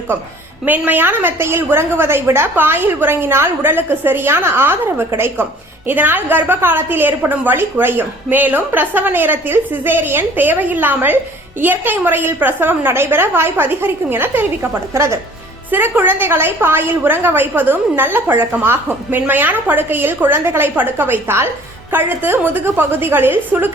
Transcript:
இருக்கும். மென்மையான மெத்தையில் உறங்குவதை விட பாயில் உறங்கினால் உடலுக்கு சரியான ஆதரவு கிடைக்கும். இதனால் கர்ப்ப காலத்தில் ஏற்படும் வலி குறையும். மேலும் பிரசவ நேரத்தில் சிசேரியன் தேவையில்லாமல் இயற்கை முறையில் பிரசவம் நடைபெற வாய்ப்பு அதிகரிக்கும் என தெரிவிக்கப்படுகிறது. சிறு குழந்தைகளை பாயில் உறங்க வைப்பதும் நல்ல பழக்கமாகும். மென்மையான படுக்கையில் குழந்தைகளை படுக்க வைத்தால் கழுத்து, முதுகு பகுதிகளில் சுளுக்கு.